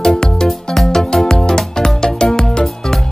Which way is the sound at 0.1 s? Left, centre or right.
Centre.